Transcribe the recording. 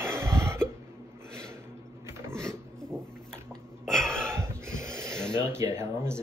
No milk yet. How long has it